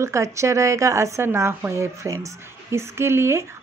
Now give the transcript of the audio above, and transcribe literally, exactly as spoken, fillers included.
कच्चा रहेगा ऐसा ना होए फ्रेंड्स, इसके लिए।